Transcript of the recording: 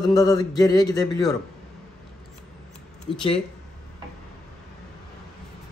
Da geriye gidebiliyorum. 2.